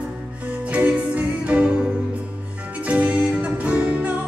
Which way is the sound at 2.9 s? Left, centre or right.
Centre.